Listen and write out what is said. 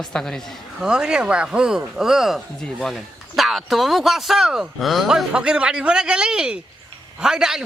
ব্যবস্থা করেছি। ওরে বাবু, ও। জি বলেন। দাওয়াত তো বাবু কষ্ট, ওই ফকির বাড়ি পরে গেলি হয় ডাল।